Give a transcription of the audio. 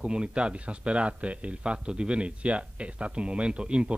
Comunità di San Sperate e il Fatto di Venezia è stato un momento importante.